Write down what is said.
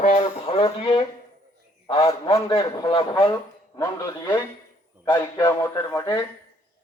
ফল ভালো দিয়ে আর মন্দের ফলাফল মন্দ দিয়েই কাল কিয়ামতের মাঠে।